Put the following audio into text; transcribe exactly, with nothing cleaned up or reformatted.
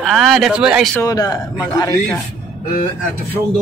Ah, that's why I saw the We could mag-arika. Leave uh, at the front.